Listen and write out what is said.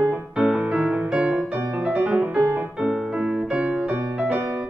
(no speech)